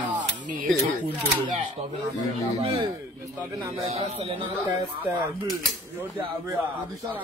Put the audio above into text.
Me, Ezekwundele. Disturbing American Selena test. No.